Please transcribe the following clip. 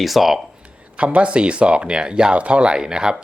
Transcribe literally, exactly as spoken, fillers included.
ศอกคำว่า สี่ ศอกเนี่ยยาวเท่าไหร่นะครับ